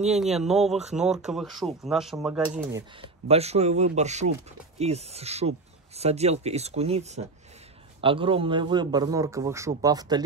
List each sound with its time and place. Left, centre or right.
0.1 s a man's voice: centre